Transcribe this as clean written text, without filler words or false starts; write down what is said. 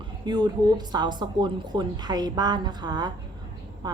YouTube สาวสกลคนไทยบ้านนะคะ